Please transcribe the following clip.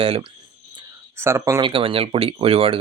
സർപ്പങ്ങൾക്ക് മഞ്ഞൾപ്പൊടി വഴിപാട്.